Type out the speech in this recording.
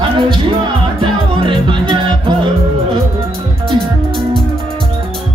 Anodyiwa hataure manyepo.